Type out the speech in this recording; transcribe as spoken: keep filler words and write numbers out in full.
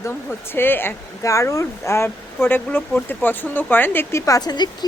একদম হচ্ছে এক গারুর প্রোডাক্টগুলো পরতে পছন্দ করেন, দেখতেই পাচ্ছেন যে কি।